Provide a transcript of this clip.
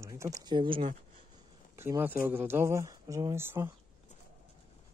No i to takie różne klimaty ogrodowe, proszę Państwa.